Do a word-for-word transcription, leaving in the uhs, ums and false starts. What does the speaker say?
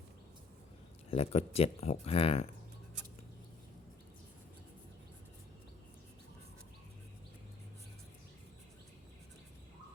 และก็เจ็ดหกห้า